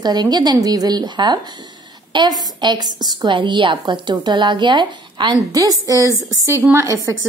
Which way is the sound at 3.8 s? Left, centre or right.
Right.